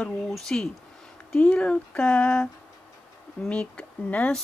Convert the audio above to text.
Tilka.